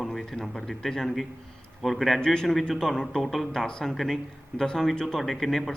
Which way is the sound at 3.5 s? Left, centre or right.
Centre.